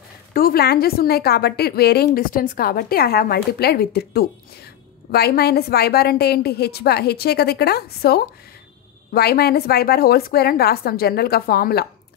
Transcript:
Two flanges ఉన్నాయి కాబట్టి, varying distance కాబట్టి I have multiplied with 2. Y minus y bar అంటే ఏంటి? H bar, HA కదా ఇక్కడ. So y minus y bar whole square అని రాస్తాం జనరల్గా ఫార్ములా.